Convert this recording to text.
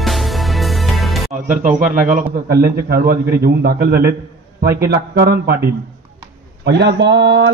जर चौकार लागावला, कल्याणचे खेळाडू आज इकडे घेऊन दाखल झालेत. स्ट्राईकला करण पाटील. पहिलाच बॉल.